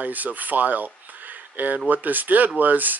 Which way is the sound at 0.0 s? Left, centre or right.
Right.